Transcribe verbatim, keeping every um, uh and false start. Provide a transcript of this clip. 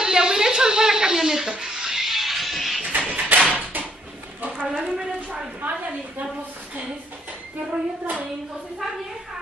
Le hubiera hecho algo a la camioneta. Ojalá le hubiera hecho algo. Ay, Anita, pues ustedes, ¿qué rollo traen? Pues esa vieja.